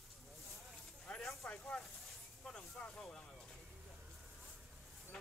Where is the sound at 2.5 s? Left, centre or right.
Centre.